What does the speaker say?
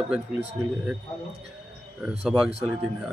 Police के लिए एक सौभाग्यशाली दिन है।